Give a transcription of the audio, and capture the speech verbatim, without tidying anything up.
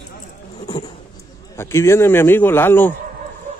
Aquí viene mi amigo Lalo.